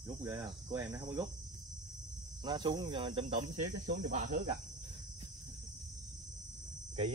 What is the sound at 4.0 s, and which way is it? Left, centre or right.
Cricket, right.